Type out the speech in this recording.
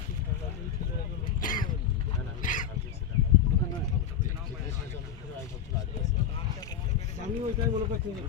আমি ওইটাই মনে করছি।